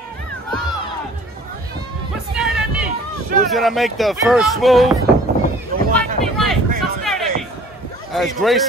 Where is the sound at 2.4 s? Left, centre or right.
Centre.